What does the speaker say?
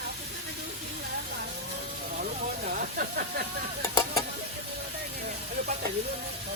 อ๋อลุงพลเหรอ แล้วป้าแต่อยู่นู่น